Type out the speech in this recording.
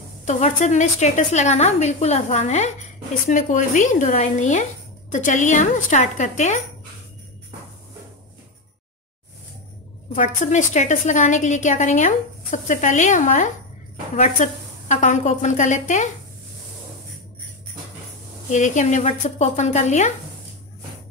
तो व्हाट्सएप में स्टेटस लगाना बिल्कुल आसान है, इसमें कोई भी दोहराई नहीं है। तो चलिए हम स्टार्ट करते हैं। व्हाट्सएप में स्टेटस लगाने के लिए क्या करेंगे हम, सबसे पहले हमारे व्हाट्सएप अकाउंट को ओपन कर लेते हैं। ये देखिए, हमने व्हाट्सएप को ओपन कर लिया।